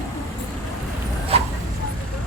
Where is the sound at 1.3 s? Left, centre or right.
Right.